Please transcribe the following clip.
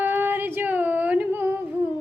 জন্মভূমি।